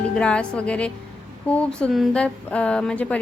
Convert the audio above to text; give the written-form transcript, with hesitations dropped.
Grass वगैरे खूप सुंदर म्हणजे.